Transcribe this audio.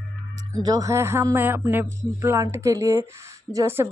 जो है हम अपने प्लांट के लिए जैसे।